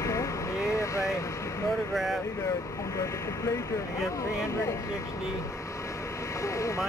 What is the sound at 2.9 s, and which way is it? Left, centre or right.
Speech, left.